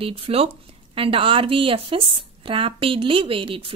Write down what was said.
Flow and RVF is rapidly varied flow.